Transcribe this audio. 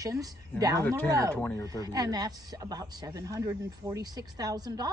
Down the road. 10 or 20 or 30 years. And that's about $746,000.